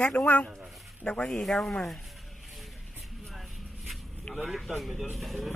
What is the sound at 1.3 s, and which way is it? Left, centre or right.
Speech, centre.